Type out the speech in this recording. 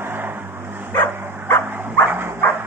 (no speech)